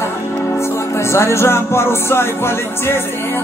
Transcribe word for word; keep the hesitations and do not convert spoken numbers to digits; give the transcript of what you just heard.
Заряжаем паруса и полетели.